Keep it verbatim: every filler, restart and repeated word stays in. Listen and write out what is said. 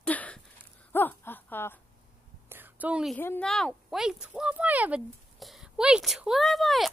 Ha ha ha. It's only him now. Wait, what have I ever... Wait, what have I...